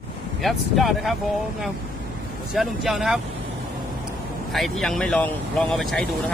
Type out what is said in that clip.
ครับสุดยอดนะครับผมนะ หัวเชื้อลุงเจียวนะครับ ใครที่ยังไม่ลองลองเอาไปใช้ดูนะครับ